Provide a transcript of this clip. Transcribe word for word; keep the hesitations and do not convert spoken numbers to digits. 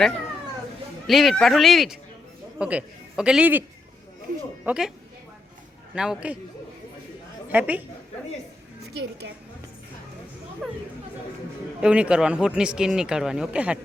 Leave it, Pathu, leave it. Okay okay leave it. Okay, ના, okay, happy. Scary cat. એવું નહીં કરવાનું, હોઠની skin નહીં કાઢવાની, ઓકે? હાથ.